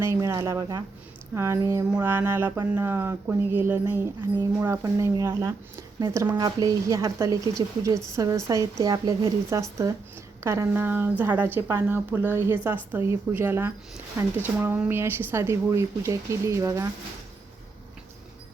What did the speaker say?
नाही मिळाला बघा. आणि मुळा आणायला पण कोणी गेलं नाही आणि मुळा पण नाही मिळाला. नाहीतर मग आपले ही हरतालिकेचे पूजेचं सगळं साहित्य आपल्या घरीच असतं, कारण झाडाचे पानं फुलं हेच असतं ही पूजाला. आणि त्याच्यामुळं मग मी अशी साधी भोळी पूजा केली बघा.